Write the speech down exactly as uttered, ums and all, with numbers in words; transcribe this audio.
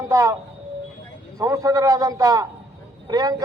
ಸಂಸದರಾದಂಥ Priyanka.